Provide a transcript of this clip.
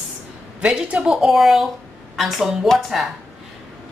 Vegetable oil and some water.